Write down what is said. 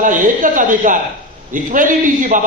एकच अधिकार, इक्वॅलिटी जी बाबा.